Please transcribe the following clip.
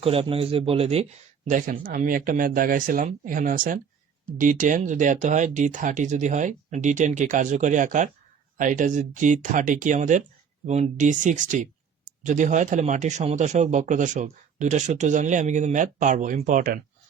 করে আপনাকে যদি বলে দিই, দেখেন আমি একটা ম্যাথ দাগাইছিলাম, এখানে আছেন D10 যদি এত হয়, D30 যদি হয়, D10 কি কার্যকরী আকার, আর এটা যদি D30 কি আমাদের, এবং D60 যদি হয়, তাহলে মাটির সমতা সহগ বক্রতা সহগ দুইটা সূত্র জানলে আমি কিন্তু ম্যাথ পারবো, ইম্পর্টেন্ট।